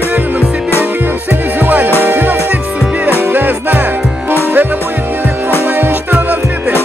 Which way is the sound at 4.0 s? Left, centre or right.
Centre.